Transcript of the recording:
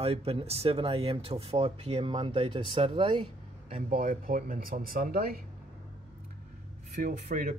Open 7 a.m. till 5 p.m. Monday to Saturday and by appointments on Sunday. Feel free to